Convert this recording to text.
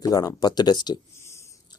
കാണാം 10 ടെസ്റ്റ്.